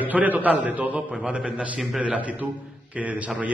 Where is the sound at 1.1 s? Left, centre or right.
Right.